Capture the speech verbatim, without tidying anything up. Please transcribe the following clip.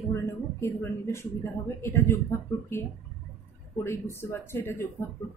ধরে নেব, কে ধরে নিলে সুবিধা হবে। এটা যোগভাগ প্রক্রিয়া, করেই বুঝতে পারছো এটা যোগভাগ প্রক্রিয়া।